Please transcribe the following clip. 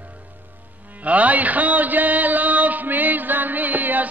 ای خواجه لاف می‌زنی.